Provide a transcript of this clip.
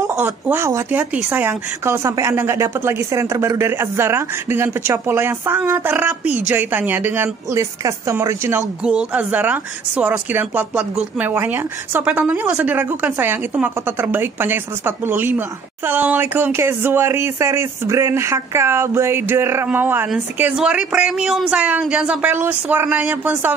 Out. Wow, hati-hati sayang kalau sampai Anda nggak dapat lagi serian terbaru dari Azzara dengan pecah pola yang sangat rapi jahitannya dengan list custom original gold Azzara, Swarovski dan plat-plat gold mewahnya. Sampai tanamnya nggak usah diragukan sayang, itu mahkota terbaik panjang 145. Assalamualaikum Kezuari series brand HK by Dermawan. Si Kezuari premium sayang, jangan sampai loose warnanya pun.